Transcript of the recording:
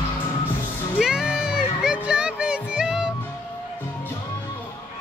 Yay! Good job, Aziel!